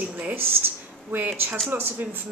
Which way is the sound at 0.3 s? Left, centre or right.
Right.